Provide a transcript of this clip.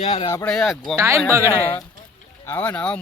યાર આપણે યાર ટાઈમ બગડે. આવા ને આવા.